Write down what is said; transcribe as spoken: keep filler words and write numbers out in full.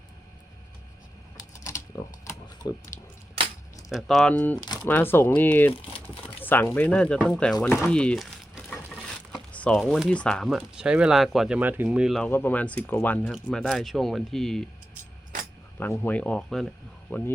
โอ้ฟึบ แต่ตอนมาส่งนี่ สั่งไปน่าจะตั้งแต่วันที่ สองวันที่สามอ่ะ ใช้เวลากว่าจะมาถึงมือเราก็ประมาณสิบกว่าวันครับ มาได้ช่วงวันที่ หลังหวยออกแล้วเนี่ย วันนี้